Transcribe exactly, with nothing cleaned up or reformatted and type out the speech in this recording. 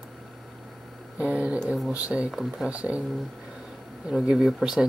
And it will say compressing. It'll give you a percentage.